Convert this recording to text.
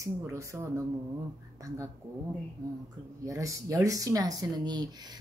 친구로서 너무 반갑고 네. 그리고 열심히 하시는 이